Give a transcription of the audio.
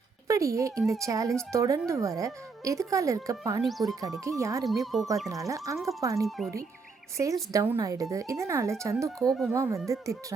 இப்படியே இந்த சேலஞ்ச் தொடர்ந்து வர எதுக்கால இருக்க பானிபூரி கடைக்கு யாருமே போகாதனால அங்கே பானிபூரி சேல்ஸ் டவுன் ஆயிடுது. இதனால் சந்து கோபமாக வந்து திட்டுறான்.